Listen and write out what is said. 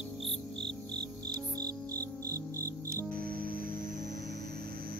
(no speech)